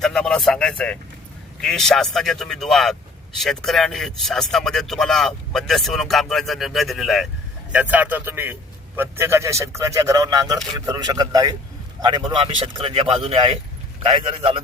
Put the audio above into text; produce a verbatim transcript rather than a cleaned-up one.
त्यांना मला सांगायचं आहे की शासनाचे तुम्ही दुवा आहात. शेतकरी आणि शासनामध्ये तुम्हाला मध्यस्थी म्हणून काम करायचा निर्णय दिलेला आहे. याचा अर्थ तुम्ही प्रत्येकाच्या शेतकऱ्याच्या घरावर नांगर तुम्ही फिरू शकत नाही आणि म्हणून आम्ही शेतकऱ्यांच्या बाजूने आहे. काय जरी झालं.